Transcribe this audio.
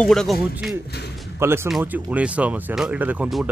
ଗୁଡ଼ାକ ହେଉଛି କଲେକ୍ସନ୍ ହେଉଛି 1900 ମସିହାର। ଏଇଟା ଦେଖନ୍ତୁ।